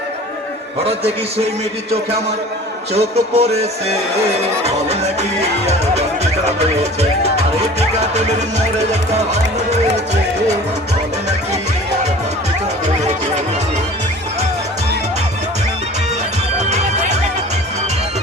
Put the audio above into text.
হঠাৎ দেখি সেই মেয়েটির চোখে আমার চোখ পড়েছে, হলে নাকি আর কন্ডিশন রয়েছে। আরে টিকাটুলির মোড়ে একটা হল রয়েছে, হলে নাকি আর কন্ডিশন রয়েছে।